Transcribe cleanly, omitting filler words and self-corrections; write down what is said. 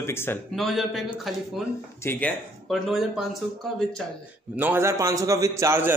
Pixel. 9,000 रुपये का खाली फोन। ठीक है। और 9,500 का विद चार्जर। 9,500 का विद चार्जर।